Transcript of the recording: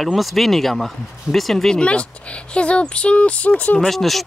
Du musst weniger machen. Ein bisschen weniger. Ich möchte hier so psching, psching, psching. Du möchtest eine